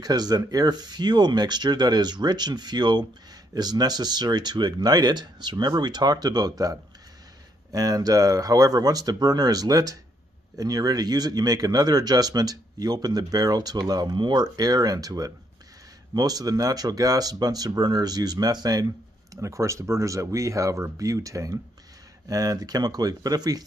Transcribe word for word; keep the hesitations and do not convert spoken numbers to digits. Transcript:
Because an air-fuel mixture that is rich in fuel is necessary to ignite it. So remember we talked about that. And uh, however, once the burner is lit and you're ready to use it, you make another adjustment. You open the barrel to allow more air into it. Most of the natural gas Bunsen burners use methane, and of course the burners that we have are butane. And the chemical, but if we